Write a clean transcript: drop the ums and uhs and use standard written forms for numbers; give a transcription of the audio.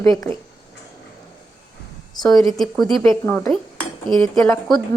ಬೇಕ್ರಿ. ಸೊ ಈ ರೀತಿ ಕುದಿಬೇಕು ನೋಡ್ರಿ. ಈ ರೀತಿ ಎಲ್ಲ ಕುದ್ದ.